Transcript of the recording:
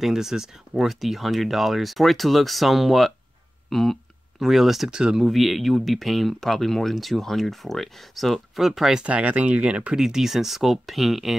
Think this is worth the $100. For it to look somewhat realistic to the movie, you would be paying probably more than $200 for it. So for the price tag, I think you're getting a pretty decent sculpt, paint, and